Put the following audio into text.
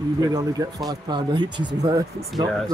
You really only get £5.80's worth. It's not